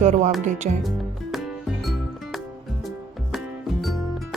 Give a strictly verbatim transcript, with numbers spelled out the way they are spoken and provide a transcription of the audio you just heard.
वाफ घ्यायची आहे.